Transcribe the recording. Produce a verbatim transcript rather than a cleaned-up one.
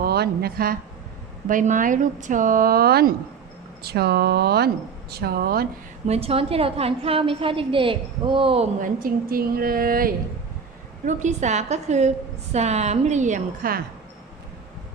อนนะคะ ใบไม้รูปช้อน ช้อน ช้อน เหมือนช้อนที่เราทานข้าวไหมคะเด็กๆ โอ้ เหมือนจริงๆเลย รูปที่สามก็คือสามเหลี่ยมค่ะ